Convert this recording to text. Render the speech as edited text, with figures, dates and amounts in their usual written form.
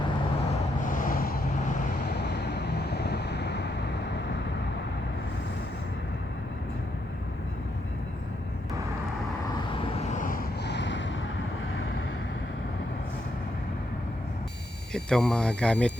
Itong mga gamit.